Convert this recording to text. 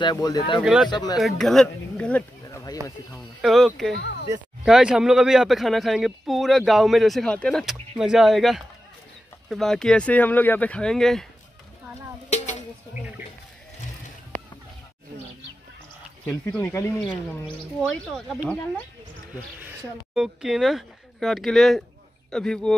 बोल देता है गलत सब मैं गलत गलत। मेरा भाई मैं सिखाऊंगा। ओके गाइस, हम लोग अभी यहाँ पे खाना खाएंगे, पूरा गांव में जैसे खाते हैं ना, मज़ा आएगा। तो बाकी ऐसे ही हम लोग यहाँ पे खाएंगे। सेल्फी तो निकाली नहीं गाइस हम लोग। वही तो अभी निकालना है। ओके ना, रात के लिए अभी वो।